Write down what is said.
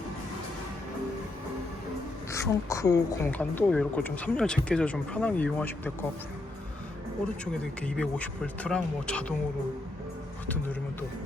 트렁크 공간도 이렇게 좀 3열 제껴져 좀 편하게 이용하시면 될 것 같고요. 오른쪽에도 이렇게 250V랑 뭐 자동으로 버튼 누르면 또.